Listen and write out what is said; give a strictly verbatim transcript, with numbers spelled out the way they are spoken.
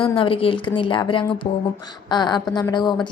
അവർ കേൾക്കുന്നില്ല, അവരങ്ങ് പോകും. അപ്പം നമ്മുടെ ഗോമതി.